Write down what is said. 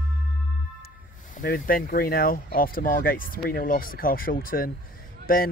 I'm here with Ben Greenhalgh after Margate's 3-0 loss to Carshalton. Ben,